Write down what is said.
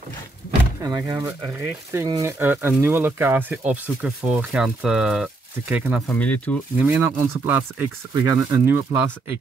En dan gaan we richting een nieuwe locatie opzoeken voor gaan te kijken naar familie toe. Niet meer naar onze plaats X, we gaan een nieuwe plaats.